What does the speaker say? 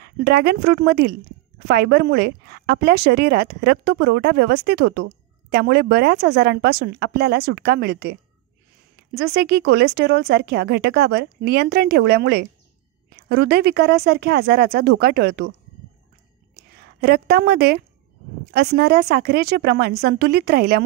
Dragon फ्रूटमधील फायबरमुळे आपल्या शरीरात रक्तपुरवठा व्यवस्थित होतो, त्यामुळे बऱ्याच आजारांपासून आपल्याला सुटका मिळते. जसे की कोलेस्टेरॉलसारख्या घटकावर नियंत्रण ठेवल्यामुळे हृदयविकारासारख्या आजाराचा धोका टळतो. रक्तामध्ये असणाऱ्या साखरेचे प्रमाण संतुलित राहिल्यामुळे.